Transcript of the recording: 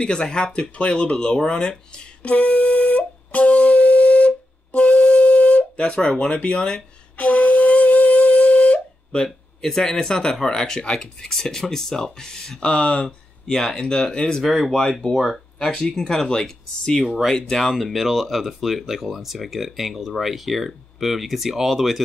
Because I have to play a little bit lower on it. That's where I want to be on it. But it's that, and it's not that hard. Actually, I can fix it myself. Yeah, and it is very wide bore. Actually, you can kind of like see right down the middle of the flute. Like, hold on, see if I get it angled right here. Boom, you can see all the way through.